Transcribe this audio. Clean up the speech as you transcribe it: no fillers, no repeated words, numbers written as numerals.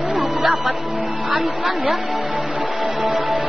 Ku dapat arisannya.